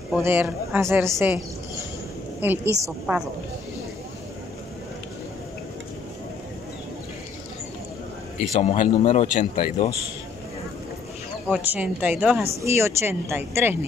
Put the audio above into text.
Poder hacerse el hisopado. Y somos el número 82. 82 y 83.